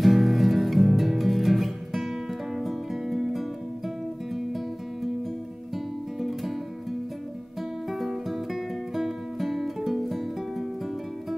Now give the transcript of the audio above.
(no speech)